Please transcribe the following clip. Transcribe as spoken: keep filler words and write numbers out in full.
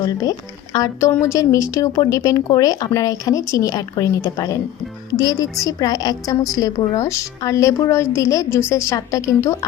চলবে। আর তরমুজের মিষ্টির উপর ডিপেন্ড করে আপনারা এখানে চিনি অ্যাড করে নিতে পারেন। দিয়ে দিচ্ছি প্রায় এক চামচ লেবুর রস। আর লেবুর রস দিলে জুসের স্বাদটা কিন্তু।